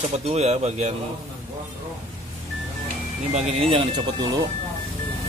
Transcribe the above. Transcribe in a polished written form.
Copot dulu ya bagian ini, bagian ini jangan dicopot dulu.